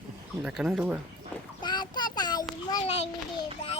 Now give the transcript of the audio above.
Dakana ruwa.